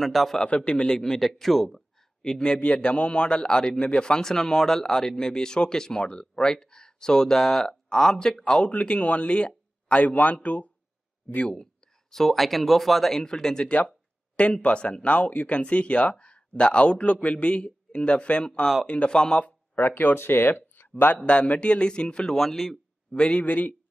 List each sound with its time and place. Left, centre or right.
0.0 s speech: centre
0.4 s speech: left
0.9 s speech: centre
2.2 s speech: centre; by 10.7 s left
12.1 s speech: centre
13.1 s speech: centre
13.7 s speech: left
19.7 s speech: left
20.2 s speech: left
21.5 s speech: left
22.3 s speech: centre
23.1 s speech: left
23.4 s speech: left